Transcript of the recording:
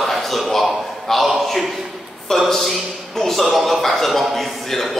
反射光，然后去分析入射光跟反射光彼此之间的。